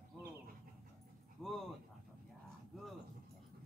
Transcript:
Good. Good. Ya, good.